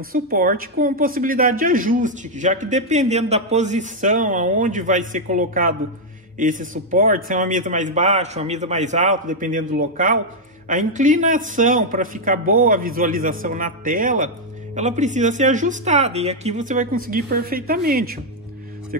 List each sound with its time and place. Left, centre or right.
0.1 s a woman's voice: right